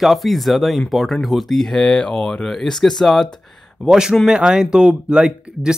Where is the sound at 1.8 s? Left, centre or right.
Centre.